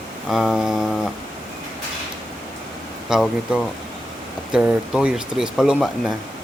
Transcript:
Tawag nito, after 2 years, 3 years, paluma na.